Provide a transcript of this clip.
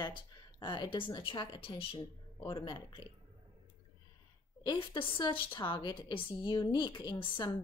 That it doesn't attract attention automatically. If the search target is unique in some